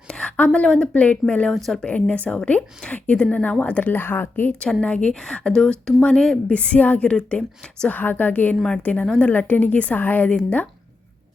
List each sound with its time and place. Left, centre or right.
0.1 s a woman's voice: centre
1.5 s speech: centre
1.8 s speech: left
4.6 s speech: centre
5.1 s speech: centre
7.9 s speech: left